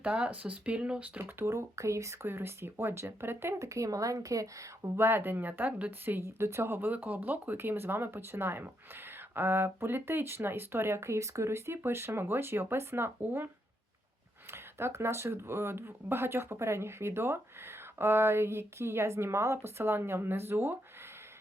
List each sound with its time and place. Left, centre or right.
0.0 s speech: right
1.2 s speech: right
2.2 s speech: right
3.8 s a woman's voice: right
4.9 s speech: right
6.8 s speech: right
14.5 s speech: right